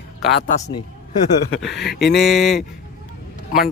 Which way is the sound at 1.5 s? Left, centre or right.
Left.